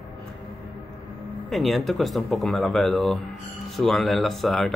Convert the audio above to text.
E niente, questo è un po' come la vedo su Allen Lassard.